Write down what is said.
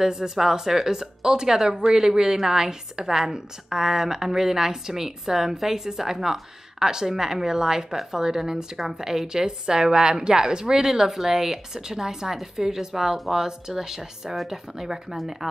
As well. So it was altogether a really, really nice event, and really nice to meet some faces that I've not actually met in real life but followed on Instagram for ages. So yeah, it was really lovely. Such a nice night. The food as well was delicious. So I definitely recommend the